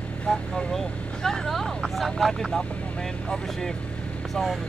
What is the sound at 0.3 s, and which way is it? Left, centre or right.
Speech, centre.